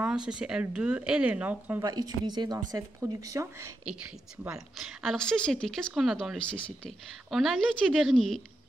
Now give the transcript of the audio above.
CCL2 et les noms qu'on va utiliser dans cette production écrite. Voilà. Alors CCT, qu'est-ce qu'on a dans le CCT? On a l'été dernier.